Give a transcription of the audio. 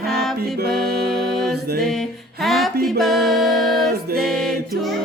Happy birthday, happy birthday to.